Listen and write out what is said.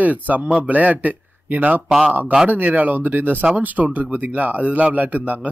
செம்ம விளையாட்டு. ஏன்னா கார்டன் ஏரியாவில் வந்துட்டு இந்த 7 ஸ்டோன் இருக்கு பார்த்தீங்களா, அதெல்லாம் விளையாட்டு இருந்தாங்க.